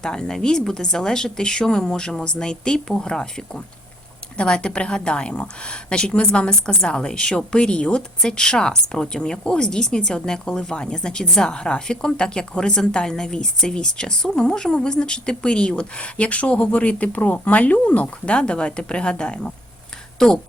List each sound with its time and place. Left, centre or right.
0.0 s a woman's voice: centre